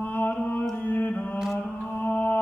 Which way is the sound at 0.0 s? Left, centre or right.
Left.